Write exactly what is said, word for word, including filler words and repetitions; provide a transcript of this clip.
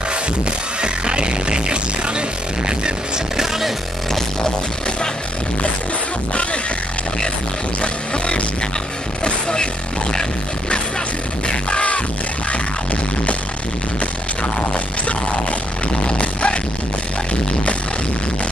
Na jednej ściany, przegrany, to murach, sfrustrowany. Kto jest na górze, to już nie ma, kto stoi murem, na straży nieba! Kto? Kto? Hej! Hej!